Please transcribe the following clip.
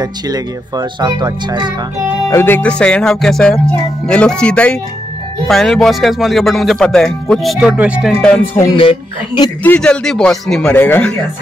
अच्छी लगी है, फर्स्ट हाफ तो अच्छा है इसका। अभी देखते हैं सेकंड हाफ कैसा है। ये लोग सीधा ही फाइनल बॉस का पहुंच गए, बट मुझे पता है कुछ तो twist and turns होंगे, इतनी जल्दी बॉस नहीं मरेगा।